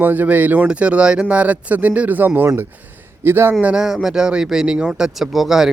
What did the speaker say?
വെയിൽ കൊണ്ട് ചെറുതായിട്ട് നരച്ചതിന്റെ ഒരു സംഭവമുണ്ട്. ഇതങ്ങനെ മറ്റേ റീപെയിൻറ്റിങ്ങോ ടച്ചപ്പോ.